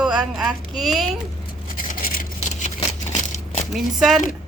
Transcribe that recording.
Ang aking minsan.